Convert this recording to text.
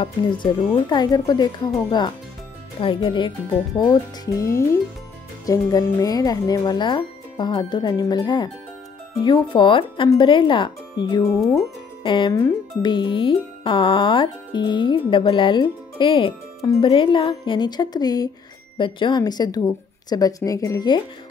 आपने ज़रूर टाइगर को देखा होगा। टाइगर एक बहुत ही जंगल में रहने वाला बहादुर एनिमल है। U for umbrella. U M B R E L L A, umbrella यानी छतरी। बच्चों, हम इसे धूप से बचने के लिए।